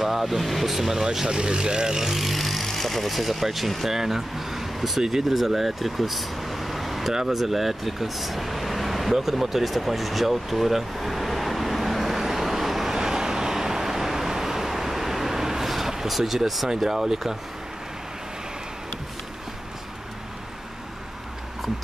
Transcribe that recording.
Lado, possui manual de chave reserva. Só para vocês a parte interna. Possui vidros elétricos, travas elétricas, banco do motorista com ajuste de altura. Possui direção hidráulica. Com